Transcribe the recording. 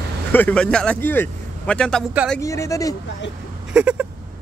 Weh, banyak lagi weh. Macam tak buka lagi ni tadi.